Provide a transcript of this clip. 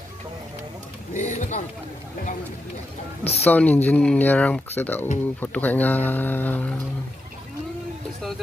Sound engineer-rang baksa da·o photo ka·enga.